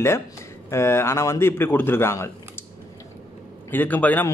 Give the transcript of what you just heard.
இல்லை, ஆனால் வந்து இப்படி கொடுத்துருக்காங்க. இதுக்கும் பார்த்தீங்கன்னா.